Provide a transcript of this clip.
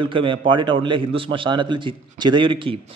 മേപ്പാടി ടൗണിലെ ഹിന്ദു ശ്മശാനത്തിൽ ചിതയൊരുക്കി.